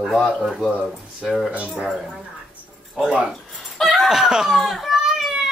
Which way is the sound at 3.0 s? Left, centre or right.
Centre.